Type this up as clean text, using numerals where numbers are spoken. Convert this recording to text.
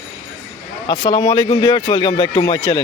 আসসালামু আলাইকুম viewers, welcome back to my channel.